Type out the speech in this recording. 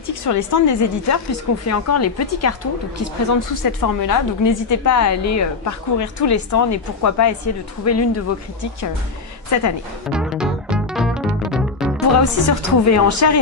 Sur les stands des éditeurs, puisqu'on fait encore les petits cartons donc qui se présentent sous cette forme-là. Donc n'hésitez pas à aller parcourir tous les stands et pourquoi pas essayer de trouver l'une de vos critiques cette année. On pourra aussi se retrouver en chair et